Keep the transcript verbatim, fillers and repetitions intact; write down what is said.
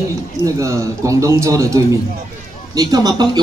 那个广东粥的对面。你干嘛帮？